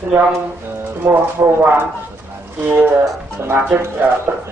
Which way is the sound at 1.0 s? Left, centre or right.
Right.